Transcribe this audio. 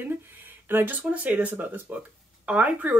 And I just want to say this about this book. I pre-ordered